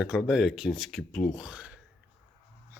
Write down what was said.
Краде, як кінський плуг.